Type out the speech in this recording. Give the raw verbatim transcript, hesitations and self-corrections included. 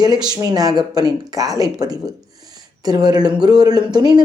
விஜயலட்சுமி நாகப்பனின் காலை பதிவு. திருவருளும் குருவருளும் துணை.